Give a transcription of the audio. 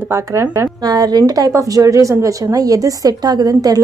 பார்க்குறேன். நான் ரெண்டு type of jewelleries வந்து வச்சிருந்தேன். எது செட் ஆகுதுன்னு தெரியல.